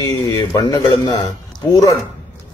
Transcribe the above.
ಬಣ್ಣಗಳನ್ನ ಪೂರ.